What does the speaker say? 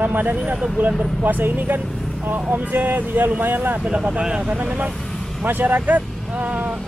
Ramadan ini atau bulan berpuasa ini kan omset ya lumayan lah pendapatannya, karena memang masyarakat.